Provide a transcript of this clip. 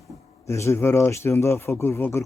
Desulförü açtığımda fokur fokur.